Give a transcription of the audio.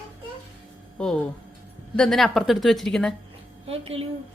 ഓ, ഇതെന്തിനാ അപ്പുറത്തെടുത്ത് വെച്ചിരിക്കുന്നത്? കിളി.